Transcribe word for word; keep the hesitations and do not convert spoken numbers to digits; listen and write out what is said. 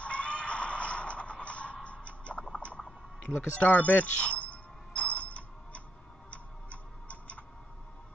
Look a star, bitch.